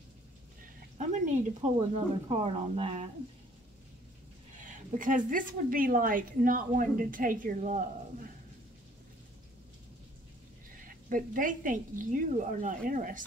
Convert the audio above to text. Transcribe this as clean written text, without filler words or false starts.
I'm going to need to pull another card on that. Because this would be like not wanting to take your love. But they think you are not interested.